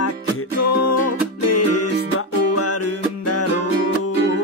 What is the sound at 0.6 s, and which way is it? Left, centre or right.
Music, left.